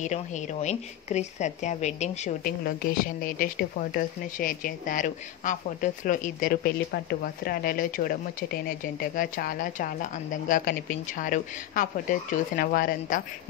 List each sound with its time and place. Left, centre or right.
0.0 s a woman's voice: left